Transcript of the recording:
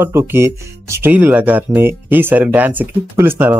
2కి శ్రీలీల గారిని ఈసారి డాన్స్ కి పిలుస్తున్నారు.